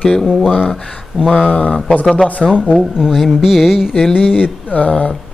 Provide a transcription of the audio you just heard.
Porque uma pós-graduação ou um MBA, ele